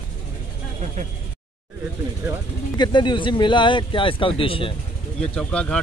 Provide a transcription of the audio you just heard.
कितने दिवसीय मेला है, क्या इसका उद्देश्य है? ये चौका घाट।